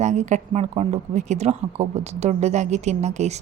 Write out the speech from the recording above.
Cut ಮಾಡಿಕೊಂಡು ಬೇಕಿದ್ದರೂ ಹಾಕ್ಕೋಬೋದು, ದೊಡ್ಡದಾಗಿ ತಿನ್ನೋಕ್ಕೆ ಇಷ್ಟ.